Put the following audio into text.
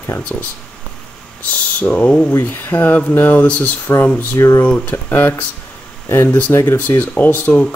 cancels. So we have now, this is from 0 to x, and this negative c is also